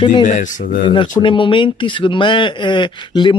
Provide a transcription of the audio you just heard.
Diversa in alcuni momenti, secondo me, le